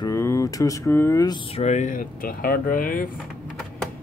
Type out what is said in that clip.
Two screws right at the hard drive.